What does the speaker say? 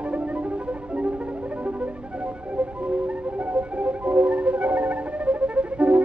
(no speech)